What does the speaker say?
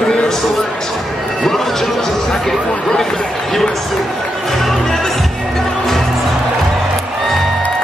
Select Ronald Jones II, running back, USC.